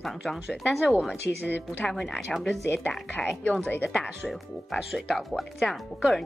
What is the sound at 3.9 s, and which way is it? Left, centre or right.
A woman's voice, centre.